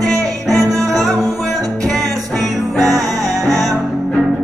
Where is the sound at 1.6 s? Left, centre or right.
Centre.